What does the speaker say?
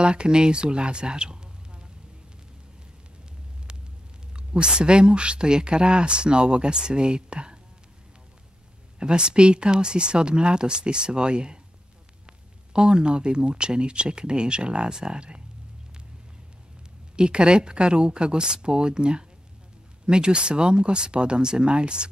Knezu Lazaru. U svemu što je krasno ovoga sveta, vaspitao si se od mladosti svoje, o novi mučeniče kneže Lazare. I krepka ruka Gospodnja među svom gospodom zemaljskom.